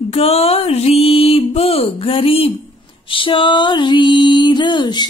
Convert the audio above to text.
गरीब, गरीब। शरीर।